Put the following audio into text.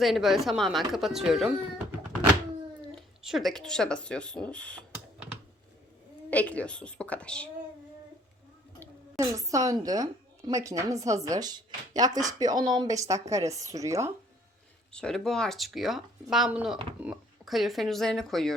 Üzerini böyle tamamen kapatıyorum. Şuradaki tuşa basıyorsunuz. Bekliyorsunuz. Bu kadar. Makinemiz söndü. Makinemiz hazır. Yaklaşık bir 10-15 dakika arası sürüyor. Şöyle buhar çıkıyor. Ben bunu kaloriferin üzerine koyuyorum.